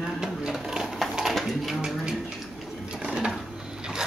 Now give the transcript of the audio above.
Not hungry. $10 Ranch. Mix it up.